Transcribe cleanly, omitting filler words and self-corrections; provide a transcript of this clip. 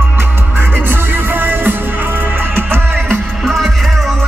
Into your veins, hey, like heroin.